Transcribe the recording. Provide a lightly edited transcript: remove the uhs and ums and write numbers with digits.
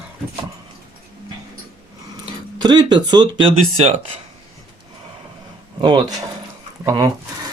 3550. От. Ану.